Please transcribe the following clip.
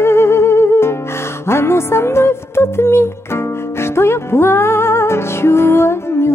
Оно со мной в тот миг, что я плачу о нем.